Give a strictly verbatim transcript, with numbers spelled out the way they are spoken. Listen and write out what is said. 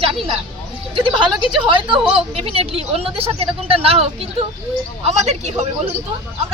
জানি না, যদি ভালো কিছু হয় তো হোক, ডেফিনেটলি অন্যদের সাথে এরকমটা না হোক, কিন্তু আমাদের কি হবে বলুন তো? আমরা।